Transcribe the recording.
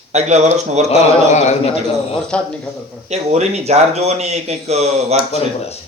આગલા વર્ષનો વર્તારો એના ઉપરથી નીકળતો. વરસાદની ખબર પડે. એક હોરીની ઝાર જોવાની એ કંઈક વાત છે. પરંપરા છે.